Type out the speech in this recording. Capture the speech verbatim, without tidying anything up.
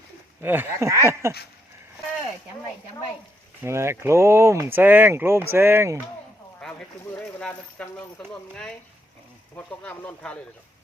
เออจำไว้จำไว้ นั่นแหละโครมแซงโครมแซง ตามเฮ็ดคือมือเลยเวลามันจังนองสนนไง พอตกน้ำมันนอนทาเลยเลยครับ